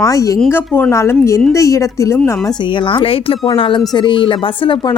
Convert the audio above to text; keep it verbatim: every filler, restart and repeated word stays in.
எங்கே போனாலும் எந்த இடத்திலும் நம்ம செய்யலாம். ஃப்ளைட்டில் போனாலும் சரி, இல்லை பஸ்ஸில் போனாலும்.